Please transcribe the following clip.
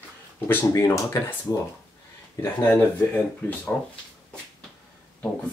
وباش نبينوها كنحسبوها. إذا حنا عندنا Vn plus 1، donc.